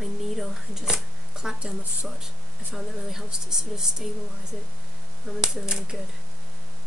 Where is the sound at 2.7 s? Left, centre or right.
Centre.